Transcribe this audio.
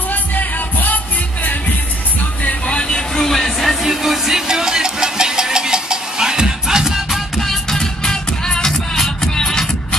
Até a boca e treme. Não tem mole pro exército civil nem pra PM. Para, pa, pa, pa, pa, pa, pa, pa, pa.